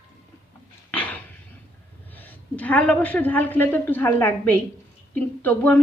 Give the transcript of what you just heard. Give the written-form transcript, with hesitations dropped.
ঝাল অবশ্য ঝাল খেলে তো একটু ঝাল লাগবেই, কিন্তু তবুও আমি।